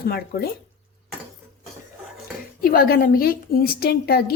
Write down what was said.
ಮಾಡ್ಕೊಳ್ಳಿ. ಇವಾಗ ನಮಗೆ ಇನ್ಸ್ಟೆಂಟಾಗಿ.